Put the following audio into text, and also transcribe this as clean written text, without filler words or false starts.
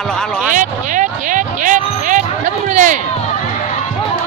Chết, chết, chết, chết, chết. Đâm rồi đi.